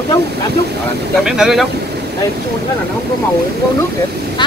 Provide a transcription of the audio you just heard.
Chú, làm chú. Làm miếng thử coi chú. Đây xui cái là nó không có màu, không có nước kìa.